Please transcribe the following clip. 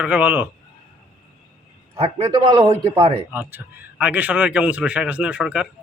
সরকার ভালো? থাকলে তো ভালো হইতে পারে। আচ্ছা, আগের সরকার কেমন ছিল, শেখ হাসিনার সরকার?